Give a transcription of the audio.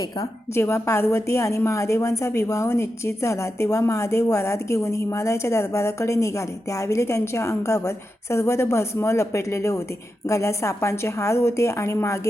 का? जेव्हा पार्वती आणि महादेवांचा विवाह निश्चित झाला, तेव्हा महादेव वरात घेऊन हिमालयाच्या दरबाराकडे निघाले. त्यावेळी त्यांच्या अंगावर सर्वत्र भस्म लपेटलेले होते, गळ्यात सापांचे हार होते आणि मागे.